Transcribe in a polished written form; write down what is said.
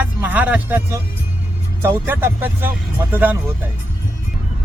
आज महाराष्ट्राचं चौथ्या टप्प्याचं मतदान होत आहे.